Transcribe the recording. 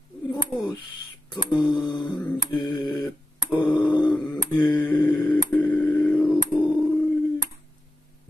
Господи помилуй.